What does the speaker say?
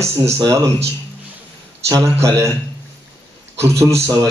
Hangisini sayalım ki? Çanakkale, Kurtuluş Savaşı.